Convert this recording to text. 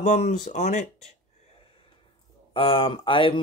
Albums on it. I'm